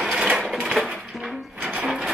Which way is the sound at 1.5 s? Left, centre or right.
Right.